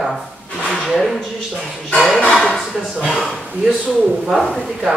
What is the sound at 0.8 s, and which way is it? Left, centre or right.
A man's voice, centre.